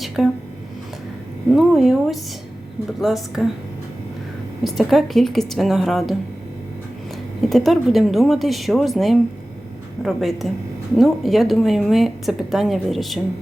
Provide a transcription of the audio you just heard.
Ну і ось, будь ласка, ось така кількість винограду. І тепер будемо думати, що з ним робити. Ну, я думаю, ми це питання вирішимо.